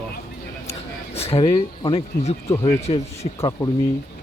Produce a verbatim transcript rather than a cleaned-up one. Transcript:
স্যারে অনেক নিযুক্ত হয়েছে শিক্ষাকর্মী।